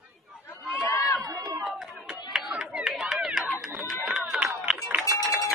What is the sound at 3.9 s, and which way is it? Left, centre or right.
Music, centre.